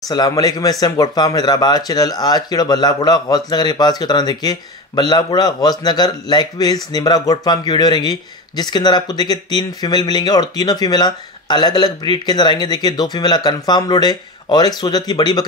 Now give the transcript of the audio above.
अस्सलाम वालेकुम, SM goat farm Hyderabad channel. आज की वीडियो बल्लागुड़ा गौसनगर के पास की तरह देखिए, Ballaguda Gausnagar like wheels Nimra goat farm की वीडियो रहेंगी, जिसके अंदर आपको देखिए तीन फीमेल मिलेंगे और तीनों फीमेल अलग अलग ब्रीड के अंदर आएंगे। देखिए दो female confirm load है और एक सोजत की बड़ी बकरी।